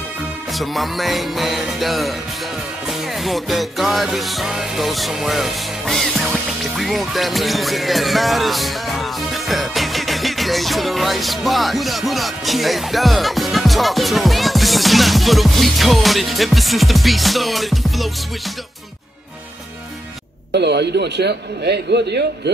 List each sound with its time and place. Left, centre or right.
0.5 s music: centre
20.5 s a man's voice: right